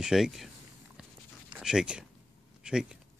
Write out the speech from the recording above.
Shake. Shake. Shake.